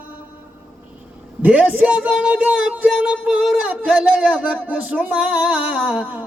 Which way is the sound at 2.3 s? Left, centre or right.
Right.